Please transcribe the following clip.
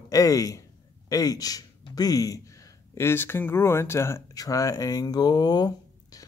AHB is congruent to triangle.